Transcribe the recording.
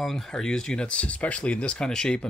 Our used units, especially in this kind of shape.